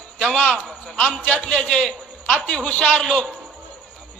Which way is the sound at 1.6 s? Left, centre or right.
Left.